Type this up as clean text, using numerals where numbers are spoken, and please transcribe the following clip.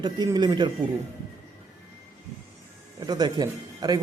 এটা 3 মিলিমিটার পুরু, এটা দেখেন। আর।